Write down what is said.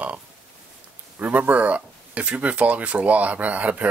Remember, if you've been following me for a while, I had a pair.